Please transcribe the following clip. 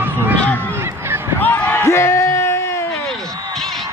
Yeah!